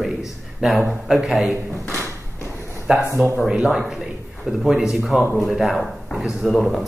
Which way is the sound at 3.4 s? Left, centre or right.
Centre.